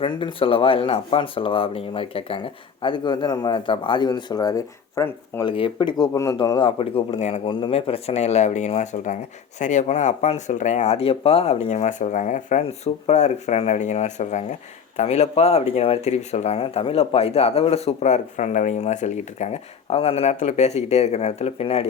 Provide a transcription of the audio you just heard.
ஃப்ரெண்டுன்னு சொல்லவா இல்லைன்னா அப்பான்னு சொல்லவா அப்படிங்கிற மாதிரி கேட்காங்க. அதுக்கு வந்து நம்ம ஆதி வந்து சொல்கிறாரு, ஃப்ரெண்ட் உங்களுக்கு எப்படி கூப்பிடணும்னு தோணுதோ அப்படி கூப்பிடுங்க, எனக்கு ஒன்றுமே பிரச்சனை இல்லை அப்படிங்கிற மாதிரி சொல்கிறாங்க. சரி அப்போனா அப்பான்னு சொல்கிறேன், ஆதியப்பா அப்படிங்கிற மாதிரி சொல்கிறாங்க. ஃப்ரெண்ட் சூப்பராக இருக்குது ஃப்ரெண்ட் அப்படிங்கிற மாதிரி சொல்கிறாங்க. தமிழப்பா அப்படிங்கிற மாதிரி திருப்பி சொல்கிறாங்க. தமிழப்பா இது அதை விட சூப்பராக இருக்குது ஃப்ரெண்ட் அப்படிங்கிற மாதிரி சொல்லிக்கிட்டு இருக்காங்க. அவங்க அந்த நேரத்தில் பேசிக்கிட்டே இருக்கிற நேரத்தில் பின்னாடி.